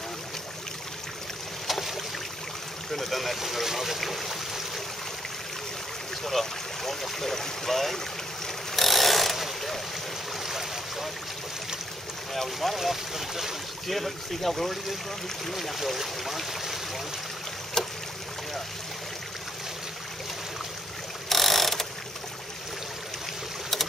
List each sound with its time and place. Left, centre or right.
1.7 s boat: centre
2.9 s speech: centre
6.2 s speech: centre
8.7 s a sound: centre
10.4 s boat: centre
12.5 s speech: centre
13.8 s speech: centre
17.8 s boat: centre
21.3 s mechanisms: centre